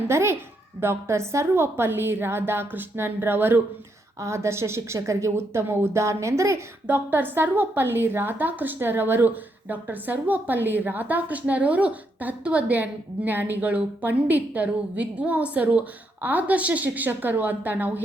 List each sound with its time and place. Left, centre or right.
0.1 s a woman's voice: right
4.2 s a woman's voice: right
6.8 s a woman's voice: right